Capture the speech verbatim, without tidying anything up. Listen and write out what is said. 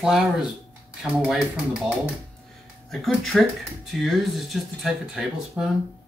Flour has come away from the bowl. A good trick to use is just to take a tablespoon.